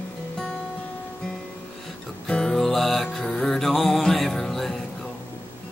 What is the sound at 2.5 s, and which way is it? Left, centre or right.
Music, centre.